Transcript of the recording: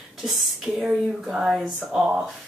To scare you guys off.